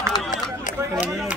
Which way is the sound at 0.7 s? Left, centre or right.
Left.